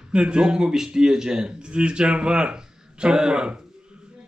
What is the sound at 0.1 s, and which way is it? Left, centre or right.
Speech, right.